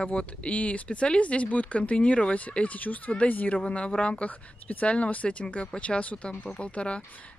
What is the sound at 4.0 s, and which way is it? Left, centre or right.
Speech, left.